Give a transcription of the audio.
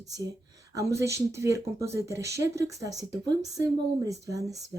А музичний твір композитора Щедрик став світовим символом різдвяних свят.